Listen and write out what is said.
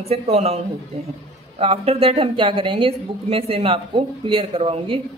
से प्रोनाउन होते हैं। आफ्टर that हम क्या करेंगे, इस बुक में से मैं आपको क्लियर करवाऊंगी।